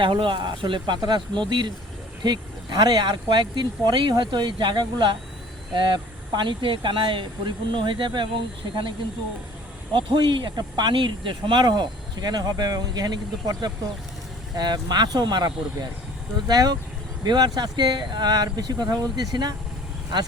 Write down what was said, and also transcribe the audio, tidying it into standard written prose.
হলো আসলে পাতারাস নদীর ঠিক ধারে, আর কয়েকদিন পরেই হয়তো এই জায়গাগুলা পানিতে কানায় পরিপূর্ণ হয়ে যাবে এবং সেখানে কিন্তু অথই একটা পানির যে সমারোহ সেখানে হবে এবং এখানে কিন্তু পর্যাপ্ত মাছও মারা পড়বে আর কি। তো যাই হোক ভিউয়ার্স, আজকে আর বেশি কথা বলতেছি না।